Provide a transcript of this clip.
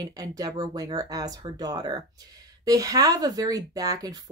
And Debra Winger as her daughter. They have a very back and